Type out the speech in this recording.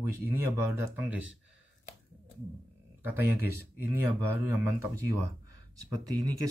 Wih, ini ya baru datang guys. Katanya guys, ini ya baru yang mantap jiwa. Seperti ini guys.